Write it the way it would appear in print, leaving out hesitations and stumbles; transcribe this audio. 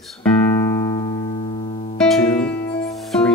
2, 3.